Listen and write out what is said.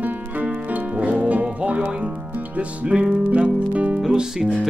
Och har jag inte slutat, då sitter